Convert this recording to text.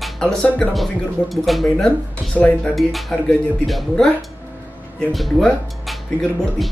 Alasan kenapa fingerboard bukan mainan, selain tadi harganya tidak murah, yang kedua, fingerboard